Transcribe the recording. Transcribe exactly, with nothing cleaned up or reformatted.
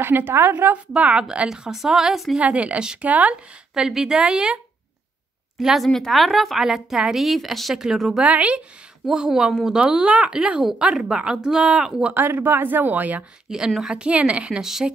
رح نتعرف بعض الخصائص لهذه الأشكال. فالبداية لازم نتعرف على التعريف الشكل الرباعي، وهو مضلع له أربع أضلاع وأربع زوايا، لأنه حكينا إحنا الشكل.